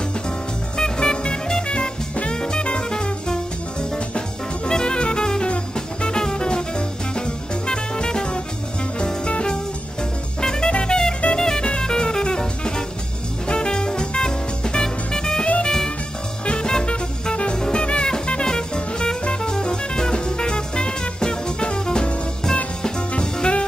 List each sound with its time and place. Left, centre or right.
0.7 s music: centre
4.6 s music: left